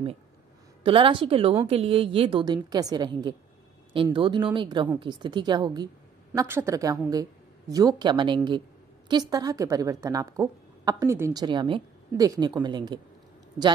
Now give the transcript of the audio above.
में तुला राशि के लोगों के लिए ये 2 दिन कैसे रहेंगे, इन 2 दिनों में ग्रहों की स्थिति क्या होगी, नक्षत्र क्या होंगे, योग क्या बनेंगे, किस तरह के परिवर्तन आपको अपनी दिनचर्या में देखने को मिलेंगे।